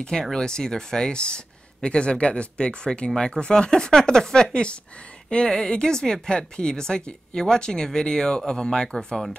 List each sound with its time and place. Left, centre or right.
0.2 s speech: centre